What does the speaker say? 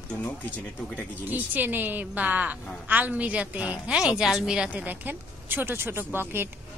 জন্য কিচেনে টুকিটাকি জিনিস, কিচেনে বা আলমিরাতে, হ্যাঁ, এই যে আলমিরাতে দেখেন ছোট ছোট পকেট।